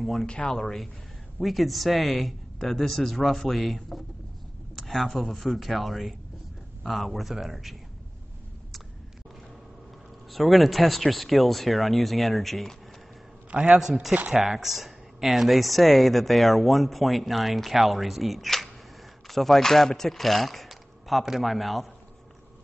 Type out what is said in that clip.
1 calorie, we could say that this is roughly half of a food calorie worth of energy. So we're going to test your skills here on using energy. I have some Tic Tacs, and they say that they are 1.9 calories each. So if I grab a Tic Tac, pop it in my mouth,